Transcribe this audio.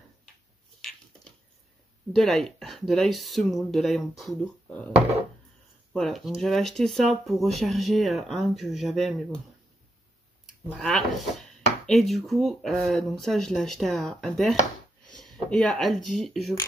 De l'ail semoule, de l'ail en poudre. Voilà, donc j'avais acheté ça pour recharger un que j'avais, mais bon. Voilà. Et du coup, donc ça, je l'ai acheté à Inter. Et à Aldi, je